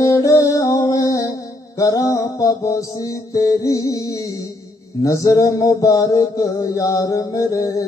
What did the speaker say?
नेड़े होवे करां पबोसी तेरी, नजर मुबारक यार मेरे।